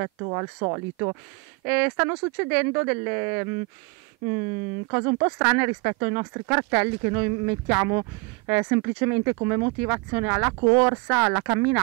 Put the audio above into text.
Rispetto al solito. E stanno succedendo delle cose un po' strane rispetto ai nostri cartelli che noi mettiamo semplicemente come motivazione alla corsa, alla camminata.